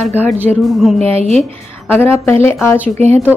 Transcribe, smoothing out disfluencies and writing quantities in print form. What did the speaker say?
घाट जरूर घूमने आइए। अगर आप पहले आ चुके हैं तो।